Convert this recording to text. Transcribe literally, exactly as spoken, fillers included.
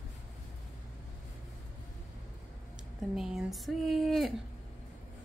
The main suite.